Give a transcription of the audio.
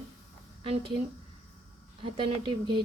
आणखीन हातानं टीप घ्यायची.